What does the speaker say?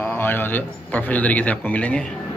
हमारे पास प्रोफेशनल तरीके से आपको मिलेंगे।